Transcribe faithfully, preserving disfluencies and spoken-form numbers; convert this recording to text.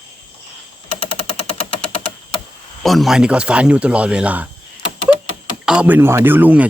ต้นไม้นี่ก็สั่นอยู่ตลอดเวลา เอาเป็นว่าเดี๋ยวลุงเนี่ย